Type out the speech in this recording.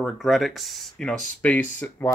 Regretix, you know, space-wise.